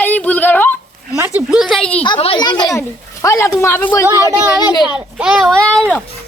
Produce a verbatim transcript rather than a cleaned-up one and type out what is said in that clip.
એની ભૂલ કરો. અમારથી ભૂલ થઈ ગઈ. અમારી ભૂલ થઈ ગઈ. ઓલા તું માપે બોલ. તો હેડો હવે ઘર. એ ઓય હેડો.